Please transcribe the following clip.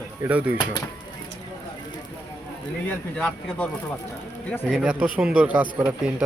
এটাও 200। লিলিয়ান প্রিন্টের 8 থেকে 10 বছর বাচ্চা, ঠিক আছে? দেখেন এত সুন্দর কাজ করা প্রিন্টটা।